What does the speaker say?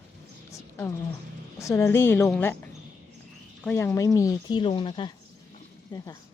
เcelery ลงแล้ว ก็ยังไม่มีที่ลงนะคะ เนี่ยค่ะ